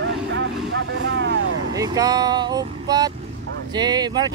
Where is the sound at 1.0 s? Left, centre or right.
Right.